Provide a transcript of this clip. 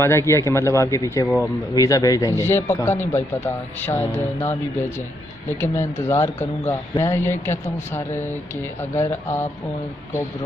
वादा किया कि मतलब आपके पीछे वो वीज़ा भेज देंगे? ये पक्का नहीं भाई पता, शायद ना भी भेजें, लेकिन मैं इंतज़ार करूँगा। मैं ये कहता हूँ सर कि अगर आप को।